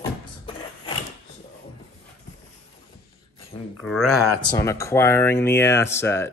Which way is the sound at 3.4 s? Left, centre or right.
Left.